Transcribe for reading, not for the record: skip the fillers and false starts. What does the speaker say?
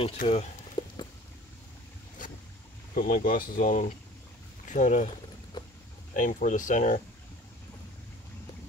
To put my glasses on and try to aim for the center.